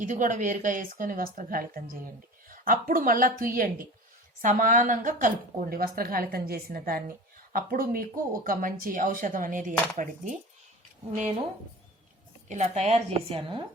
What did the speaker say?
ఇది కూడా వేరుగా వేసుకొని వస్త్రఘాళితం చేయండి. అప్పుడు మళ్ళా తుయ్యండి, సమానంగా కలుపుకోండి వస్త్రఘాళితం చేసిన దాన్ని. అప్పుడు మీకు ఒక మంచి ఔషధం అనేది ఏర్పడిద్ది. నేను ఇలా తయారు చేశాను.